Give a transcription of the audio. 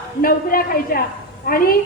नोकऱ्या खायच्या आणि.